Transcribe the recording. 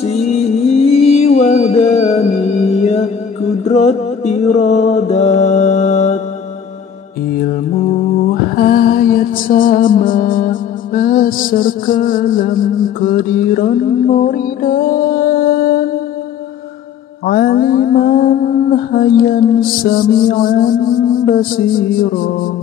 Wahdaniyah kudrat iradat. Ilmu hayat sama basar kalam kadiran muridan. Aliman hayyan sami'an basiran.